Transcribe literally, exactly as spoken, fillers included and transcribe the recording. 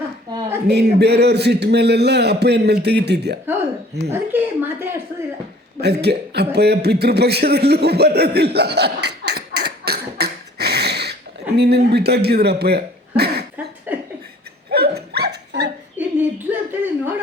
ನೀನ್ ಬೇರೆಯವ್ರ ಸಿಟ್ಟು ಮೇಲೆಲ್ಲ ಅಪ್ಪಯ್ಯನ ಮೇಲೆ ತೆಗಿತಿದ್ಯಾ? ಹೌದು, ಅದಕ್ಕೆ ಮಾತಾಡ್ಸೋದಿಲ್ಲ. ಅದಕ್ಕೆ ಅಪ್ಪಯ್ಯ ಪಿತೃಪಕ್ಷದಲ್ಲೂ ಬರೋದಿಲ್ಲ. ನಿನ್ನನ್ನು ಬಿಟ್ಟಾಕಿದ್ರು ಅಪ್ಪಯ್ಯ. ಇನ್ನು ಇದ್ಲು ಅಂತೇಳಿ ನೋಡ.